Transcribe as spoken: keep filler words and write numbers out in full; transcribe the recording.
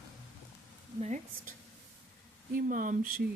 Next, ಇಮಾಂಶಿ.